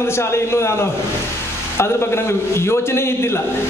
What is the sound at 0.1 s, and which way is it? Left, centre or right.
A man's voice, left.